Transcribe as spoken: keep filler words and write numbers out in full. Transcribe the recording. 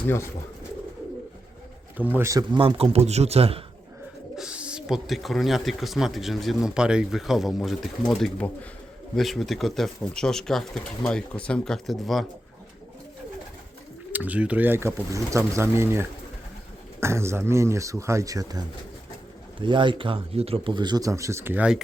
Zniosła. To mu jeszcze mamką podrzucę spod tych koroniatych kosmatych, żebym z jedną parę ich wychował, może tych młodych, bo wyszły tylko te w pończoszkach, takich małych kosemkach te dwa. Że jutro jajka powyrzucam, zamienię, zamienię, słuchajcie, ten, te jajka. Jutro powyrzucam wszystkie jajka.